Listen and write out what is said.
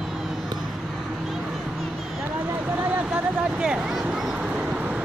इधर आ जा, इधर आ जा, दादा हट के।